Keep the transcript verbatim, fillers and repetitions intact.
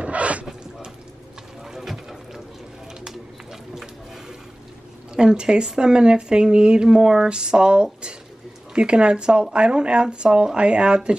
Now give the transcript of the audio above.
And taste them, and if they need more salt, you can add salt. I don't add salt, I add the